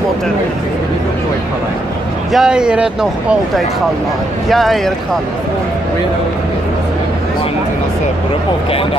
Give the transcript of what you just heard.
Potter. Jy het dit nog altyd gelike. Jy het dit gelike. Ones en as 'n rip off Gandalf.